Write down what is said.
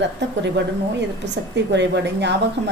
இரத்த குறைபாடு, நோய் எதிர்ப்பு சக்தி குறைபாடு, ஞாபகம்.